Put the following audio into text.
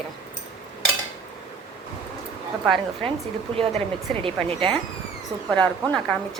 இப்போ பாருங்கள் ஃப்ரெண்ட்ஸ், இது புளியோதரை மிக்ஸ் ரெடி பண்ணிட்டேன். சூப்பராக இருக்கும். நான் காமிச்ச.